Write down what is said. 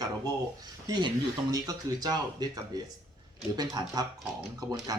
การโบที่เห็นอยู่ตรงนี้ก็คือเจ้าเดกาเบสหรือเป็นฐานทัพของขบวนการ